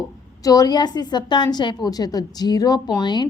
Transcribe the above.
84 શતાંશ આપ્યું છે, તો 0.